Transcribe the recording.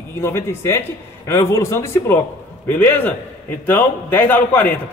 E 97 é uma evolução desse bloco, beleza? Então, 10W40.